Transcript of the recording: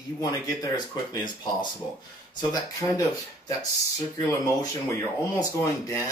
You want to get there as quickly as possible. So that kind of, that circular motion where you're almost going down.